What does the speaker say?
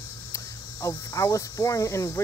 I was born in